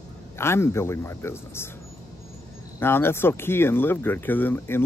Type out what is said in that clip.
I'm building my business. Now, and that's so key in LiveGood, because in